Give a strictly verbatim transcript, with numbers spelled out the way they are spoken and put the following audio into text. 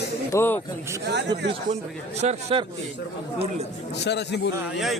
हो sir sir. सरासनी बोल.